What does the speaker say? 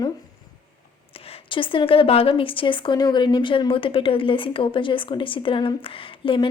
చూస్తున్నారు కదా, బాగా మిక్స్ చేసుకొని ఒక 2 నిమిషాలు మూత పెట్టి వదిలేసి ఇంకా ఓపెన్ చేసుకుంటే చిత్రాన్నం లెమన్.